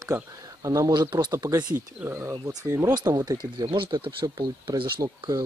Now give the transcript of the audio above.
Она может просто погасить вот своим ростом вот эти две. Может, это все произошло к